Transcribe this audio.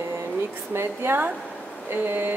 Mix media.